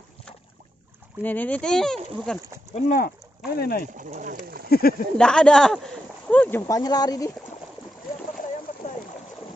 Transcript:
Ini, ini, ini, ini, bukan. Kena. Ini, ini. Ndak ada. Jempanya lari di.